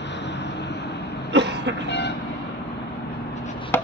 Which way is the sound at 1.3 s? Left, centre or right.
Right.